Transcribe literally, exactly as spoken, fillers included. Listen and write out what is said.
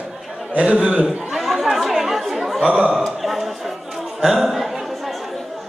Nedir böyle? Valla. He?